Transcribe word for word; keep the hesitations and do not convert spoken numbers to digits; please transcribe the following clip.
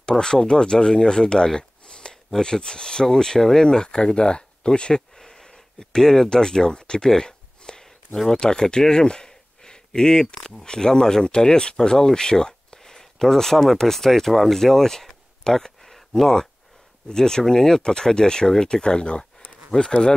Прошел дождь, даже не ожидали. Значит, лучшее время, когда тучи перед дождем. Теперь вот так отрежем и замажем торец, пожалуй, все. То же самое предстоит вам сделать. Так, но здесь у меня нет подходящего вертикального. Вы сказали,